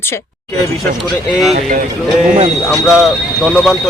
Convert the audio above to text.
বিশেষ করে এই আমরা ধন্যবাদ।